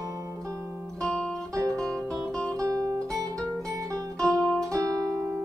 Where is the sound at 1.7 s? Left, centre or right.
Centre.